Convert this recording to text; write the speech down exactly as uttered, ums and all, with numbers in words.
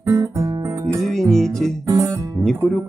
Извините, не курю.